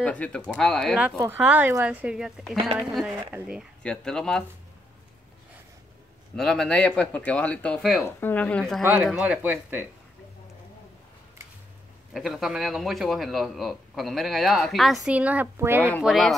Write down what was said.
Pedacito cuajada esto. La cuajada iba a decir yo que estaba diciendo ya aquel día. Si este es lo más. No la menea pues porque va a salir todo feo. No, no está saliendo. Pare, more, pues este. Es que lo está meneando mucho vos en cuando miren allá, así. Así no se puede, por eso.